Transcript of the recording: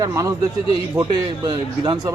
মানুষ দেখছে যে এই ভোটে বিধানসভা।